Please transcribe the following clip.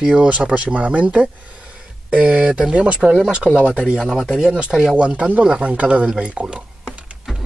Aproximadamente, tendríamos problemas con la batería. La batería no estaría aguantando la arrancada del vehículo.